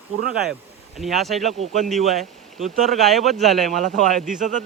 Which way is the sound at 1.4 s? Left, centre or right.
Centre.